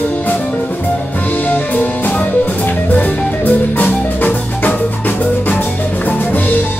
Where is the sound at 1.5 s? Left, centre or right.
Left.